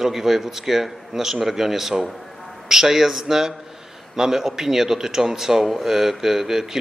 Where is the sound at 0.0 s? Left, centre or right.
Centre.